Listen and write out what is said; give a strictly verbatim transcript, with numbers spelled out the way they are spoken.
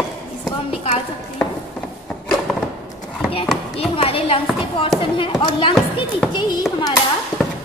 इसको हम निकाल सकते हैं, ठीक है। ये हमारे लंग्स के पोर्शन है और लंग्स के नीचे ही हमारा।